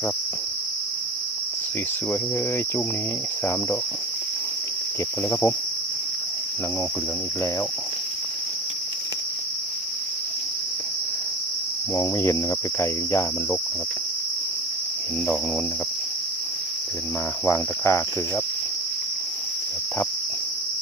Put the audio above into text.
ครับ สวยๆเลยจุ่มนี้สามดอก เก็บกันเลยครับผม ละงอกเหลืองอีกแล้ว มองไม่เห็นนะครับไกลๆหญ้ามันรกนะครับ เห็นดอกนู้นนะครับ เดินมาวางตะกร้าเกือบ ทับ